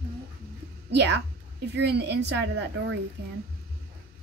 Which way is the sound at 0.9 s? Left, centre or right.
Right.